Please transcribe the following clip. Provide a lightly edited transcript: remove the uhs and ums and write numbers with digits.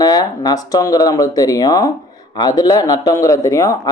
நஷ்டங்கிறது நம்மளுக்கு தெரியும், அதில் நட்டங்கிறது தெரியும்.